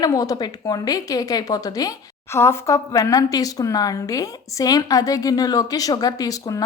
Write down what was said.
మూత పెట్టుకోండి, కేక్ అయిపోతుంది. హాఫ్ కప్ వెన్నను తీసుకున్నా అండి. సేమ్ అదే గిన్నెలోకి షుగర్ తీసుకున్నా.